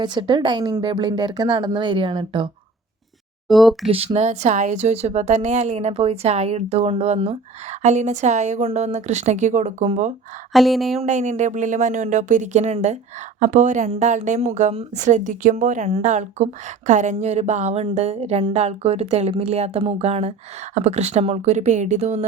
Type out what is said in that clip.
വെച്ചിട്ട് ഡൈനിങ് ടേബിളിന്റെ അടുക്ക് നടന്ന് വരികയാണ് കേട്ടോ. ഓ കൃഷ്ണ ചായ ചോദിച്ചപ്പോൾ തന്നെ അലീന പോയി ചായ എടുത്തു കൊണ്ടുവന്നു. അലീന ചായ കൊണ്ടുവന്ന് കൃഷ്ണയ്ക്ക് കൊടുക്കുമ്പോൾ അലീനയും ഡൈനിങ് ടേബിളിൽ മനുവിന്റെ ഒപ്പം ഇരിക്കുന്നുണ്ട്. അപ്പോൾ രണ്ടാളുടെയും മുഖം ശ്രദ്ധിക്കുമ്പോൾ രണ്ടാൾക്കും കരഞ്ഞൊരു ഭാവമുണ്ട്, രണ്ടാൾക്കും ഒരു തെളിമില്ലാത്ത മുഖമാണ്. അപ്പോൾ കൃഷ്ണമോൾക്കൊരു പേടി തോന്നുന്നു.